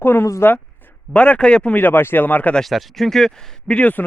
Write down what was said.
Konumuzda baraka yapımıyla başlayalım arkadaşlar. Çünkü biliyorsunuz.